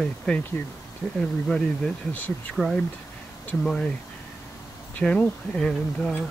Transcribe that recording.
Thank you to everybody that has subscribed to my channel, and